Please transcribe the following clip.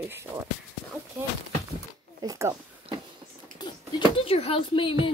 Short. Okay. Let's go. Did you get your house maintenance?